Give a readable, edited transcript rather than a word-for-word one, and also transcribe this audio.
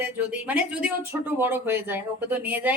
যদি ও ছোট বড় হয়ে যায়, ওকে তো নিয়ে যায়।